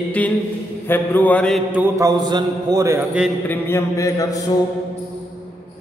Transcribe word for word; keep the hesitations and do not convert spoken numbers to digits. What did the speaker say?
Eighteen February two thousand ફોરે again premium pay કરશું.